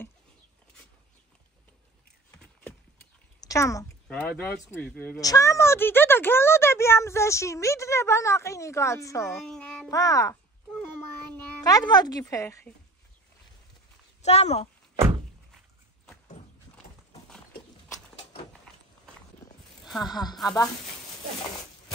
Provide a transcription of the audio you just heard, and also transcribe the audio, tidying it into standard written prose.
ჩამო. გადაწყვიტე და. ჩამოდი დედა, გელოდები ამ მზეში, მიდნება ნაყინი კაცო. ჰა. გადმოდგი ფეხი. წამო. ჰაჰა, აბა.